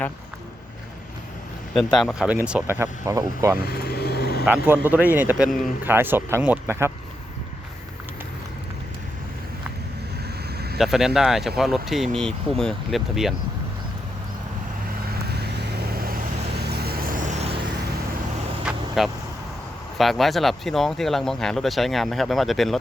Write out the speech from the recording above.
ครับ เดินตามมาขายเป็นเงินสดนะครับพร้อมกับอุปกรณ์ ร้านพวนโรตารี่เนี่ยจะเป็นขายสดทั้งหมดนะครับ จัดไฟแนนซ์ได้เฉพาะรถที่มีคู่มือเล่มทะเบียน ครับ ฝากไว้สำหรับพี่น้องที่กำลังมองหารถไปใช้งานนะครับ ไม่ว่าจะเป็นรถ